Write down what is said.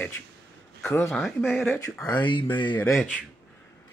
At you. Cuz I ain't mad at you. I ain't mad at you.